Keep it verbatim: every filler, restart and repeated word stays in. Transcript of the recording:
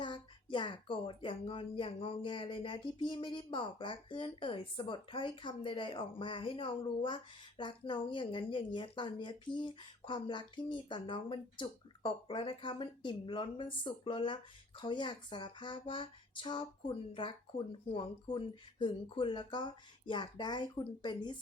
รักอย่าโกรธอย่างงอนอย่างงอแงเลยนะที่พี่ไม่ได้บอกรักเอื้อนเอ่ยสบถถ้อยคำใดๆออกมาให้น้องรู้ว่ารักน้องอย่างนั้นอย่างเงี้ยตอนเนี้ยพี่ความรักที่มีต่อน้องมันจุกอกแล้วนะคะมันอิ่มล้นมันสุขล้นแล้วเขาอยากสารภาพว่าชอบคุณรักคุณหวงคุณหึงคุณแล้วก็อยากได้คุณเป็นที่